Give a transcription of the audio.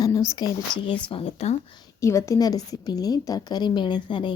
ಅನುಸ್ ಕೈ ರುಚಿಗೆ ಸ್ವಾಗತ. ಇವತ್ತಿನ ರೆಸಿಪಿಲಿ ತರಕಾರಿ ಬೇಳೆ ಸಾರು.